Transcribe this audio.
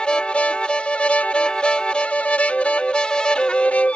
(no speech)